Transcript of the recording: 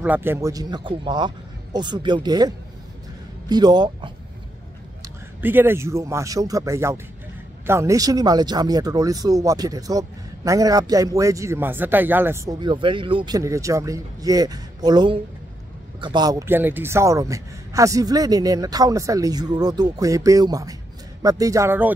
ဖလားပြိုင်ပွဲကြီးနှစ်ခုမှာအုပ်စုပြုတ်တယ်။ပြီးတော့ပြီးခဲ့တဲ့ယူရိုမှာရှုံးထွက်ပဲရောက်တယ်။နောက် Nation League မှာလည်းဂျာမနီကတော်တော်လေးဆိုးဝါးဖြစ်တယ်။ဆိုတော့နိုင်ငံတကာပြိုင်ပွဲကြီးတွေမှာဇက်တိုက်ရလက်ဆိုးပြီးတော့ very low ဖြစ်နေတဲ့ Germany ရဲ့ဘောလုံးကဘာကိုပြန်လည်တည်ဆောက်ရတော့မယ်။ Hansi Flick အနေနဲ့2024ယူရိုတော့သူ့အခွင့်အရေးပေးဦးမှာပဲ။မသေးကြတော့။